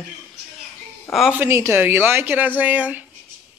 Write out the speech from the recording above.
Oh, finito. You like it, Isaiah?